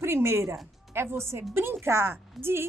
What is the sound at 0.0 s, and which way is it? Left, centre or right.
Speech, right.